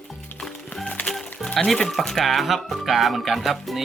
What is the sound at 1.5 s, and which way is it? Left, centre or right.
Speech, centre.